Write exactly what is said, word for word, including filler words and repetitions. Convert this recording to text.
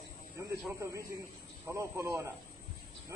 ꯌꯨꯝꯗ ꯁꯣꯔꯛꯇꯕ ꯃꯤꯁꯤꯡ ꯊꯣꯛꯂꯛꯑꯣ ꯈꯣꯠꯂꯛꯑꯣꯅ꯫